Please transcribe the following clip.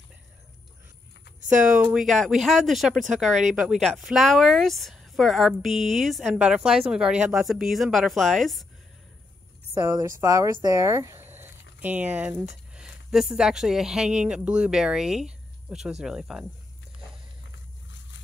So we had the shepherd's hook already, but we got flowers for our bees and butterflies, and we've already had lots of bees and butterflies. So there's flowers there. And this is actually a hanging blueberry, which was really fun.